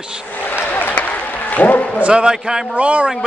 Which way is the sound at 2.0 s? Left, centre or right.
Right.